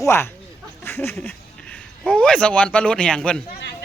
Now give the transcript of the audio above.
รัว โอ้ยสวรรค์ปลาโลดแห้งเพิ่น